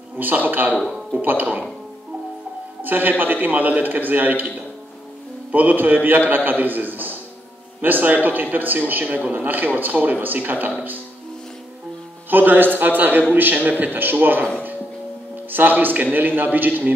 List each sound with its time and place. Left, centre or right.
0.2 s a man's voice: right
2.8 s a man's voice: right
9.0 s a man's voice: right
9.3 s a man's voice: right
12.3 s a man's voice: right
15.5 s a man's voice: right